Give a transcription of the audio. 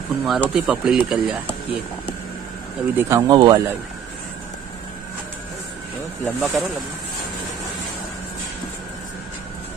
मारो तो पपड़ी निकल जाए। ये अभी दिखाऊंगा वो वाला भी। लंबा करो, लंबा।